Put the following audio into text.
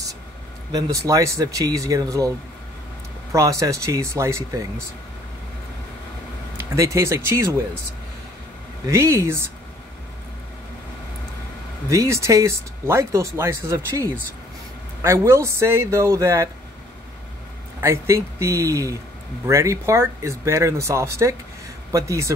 Than the slices of cheese you get in those little processed cheese slicey things. And they taste like Cheez Whiz. These taste like those slices of cheese. I will say, though, that I think the bready part is better than the soft stick, but the